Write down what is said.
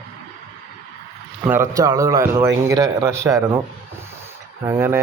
നിറച്ച ആളുകളായിരുന്നു, ഭയങ്കര റഷായിരുന്നു. അങ്ങനെ.